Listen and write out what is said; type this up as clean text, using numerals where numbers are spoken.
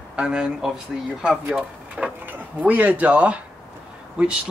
And then obviously you have your weir door, which